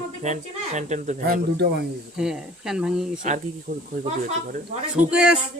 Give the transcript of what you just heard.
Fan tan তো ভেঙে fan দুটো ভাঙিয়ে গেছে। হ্যাঁ, ফ্যান ভাঙিয়ে গেছে। আর কি কি ক্ষয়ক্ষতি হয়েছে ঘরে? সুকেশ।